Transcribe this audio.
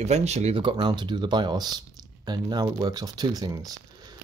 Eventually they got round to do the BIOS, and now it works off two things.